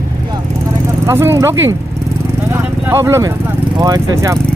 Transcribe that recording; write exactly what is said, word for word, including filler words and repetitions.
Langsung docking? Oh, belum ya? Oh, siap.